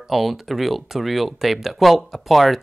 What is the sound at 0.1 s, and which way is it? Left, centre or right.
Speech, centre.